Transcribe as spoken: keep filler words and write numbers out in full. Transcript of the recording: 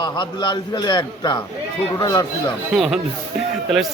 হাত দিলে আর খালি একটা ছোটটা লাড়ছিলাম। তাহলে।